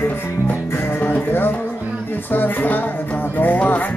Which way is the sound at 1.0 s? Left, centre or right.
Left.